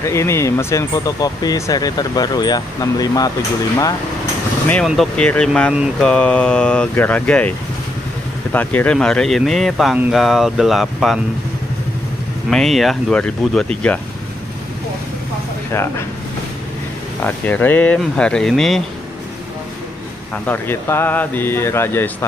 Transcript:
Ini mesin fotokopi seri terbaru ya, 6575. Ini untuk kiriman ke Garagai. Kita kirim hari ini tanggal 8 Mei ya 2023. Ya. Kita kirim hari ini kantor kita di Raja